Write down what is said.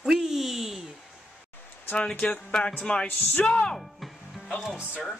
Whee! Time to get back to my show! Hello, sir.